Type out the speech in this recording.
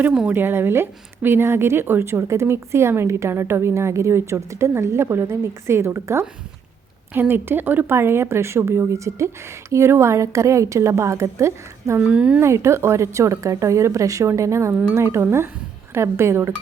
ഒരു മൂടി അളവിൽ വിനാഗിരി ഒഴിച്ചു കൊടുക്കുക. ഇത് മിക്സ് ചെയ്യാൻ വേണ്ടിയിട്ടാണ് കേട്ടോ. വിനാഗിരി ഒഴിച്ചു കൊടുത്തിട്ട് നല്ലപോലെ ഒന്ന് മിക്സ് ചെയ്ത് കൊടുക്കുക. എന്നിട്ട് ഒരു പഴയ ബ്രഷ് ഉപയോഗിച്ചിട്ട് ഈ ഒരു വാഴക്കറി ആയിട്ടുള്ള ഭാഗത്ത് നന്നായിട്ട് ഉരച്ചു കൊടുക്കുക കേട്ടോ. ഈ ഒരു ബ്രഷ് കൊണ്ട് തന്നെ നന്നായിട്ടൊന്ന് റബ്ബ് ചെയ്ത് കൊടുക്കുക.